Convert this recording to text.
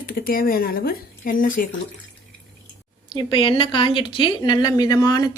இதுக்கு தேவையான அளவு எண்ணெய் சேர்க்கணும். இப்போ எண்ணெய் காஞ்சிடுச்சு. நல்லா மிதமான.